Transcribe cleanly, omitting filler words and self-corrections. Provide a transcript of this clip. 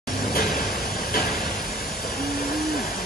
(no speech)